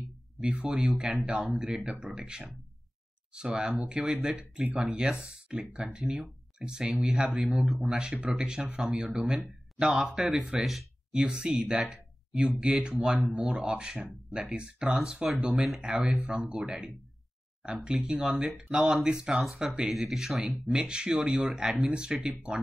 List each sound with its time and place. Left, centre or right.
0.4 s speech: centre
7.6 s speech: centre
7.9 s speech: centre
11.1 s speech: centre
15.3 s speech: right
20.1 s speech: centre